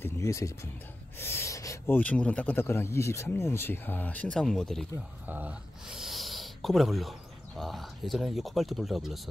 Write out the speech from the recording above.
USA 제품입니다. 이 친구는 따끈따끈한 23년식 신상 모델이고요. Cobra Blue. 예전에 이게 Cobalt Blue라 불렀었.